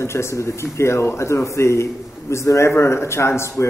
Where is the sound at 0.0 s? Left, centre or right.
Left.